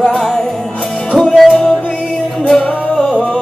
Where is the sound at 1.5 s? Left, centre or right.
Centre.